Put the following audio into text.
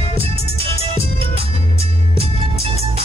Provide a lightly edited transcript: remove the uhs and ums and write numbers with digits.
(no speech)